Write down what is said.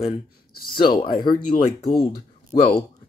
So, I heard you like gold. Well,